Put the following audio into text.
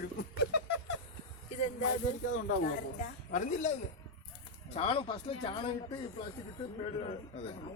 ഇതെന്താ? മരുന്നടിക്കാതെ ഉണ്ടാവുമോ അപ്പോൾ? അറിഞ്ഞില്ല ഇതിന്. ചാണം ഫസ്റ്റിൽ ചാണം ഇട്ട് ഈ പ്ലാസ്റ്റിക് ഇട്ട് പേട്. അതെ.